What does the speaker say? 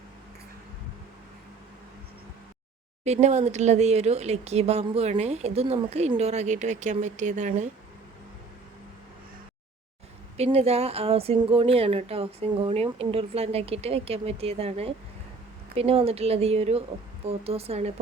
പിന്നെ വന്നിട്ടുള്ളത് ഈ ഒരു ലക്കി ബാമ്പു ആണ്. ഇതും നമുക്ക് ഇൻഡോർ ആക്കിയിട്ട് വെക്കാൻ പറ്റിയതാണ്. പിന്നെ ഇതാ സിങ്കോണിയാണ് കേട്ടോ. Syngonium indoor plant ആക്കിയിട്ട് വെക്കാൻ പറ്റിയതാണ്. പിന്നെ വന്നിട്ടുള്ളത് ഈ ഒരു പോത്തോസാണ്.